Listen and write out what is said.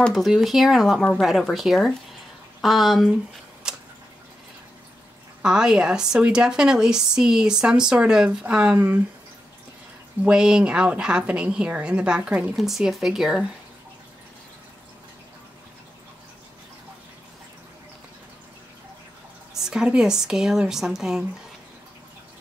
More blue here and a lot more red over here. Ah, yes. So we definitely see some sort of weighing out happening here in the background. You can see a figure. It's got to be a scale or something.